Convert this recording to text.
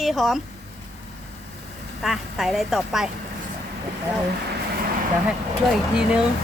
หอม ไปใส่อะไรต่อไป เดี๋ยวให้ช่วยอีกทีนึง